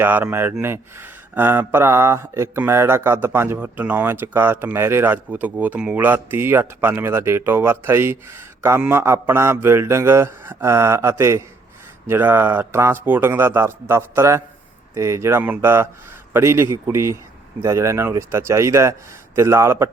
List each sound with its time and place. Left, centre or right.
0.0 s a man's voice: right